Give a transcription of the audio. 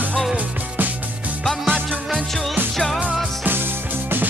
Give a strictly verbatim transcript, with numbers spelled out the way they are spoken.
Hold by my torrential jaws.